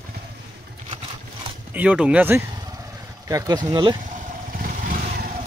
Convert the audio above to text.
यो ढुङ्गा चाहिँ ट्याक्कसँगले।